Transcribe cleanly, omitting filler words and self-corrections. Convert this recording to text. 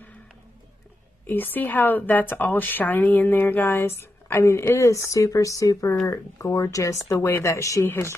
You see how that's all shiny in there, guys? I mean, it is super, super gorgeous the way that she has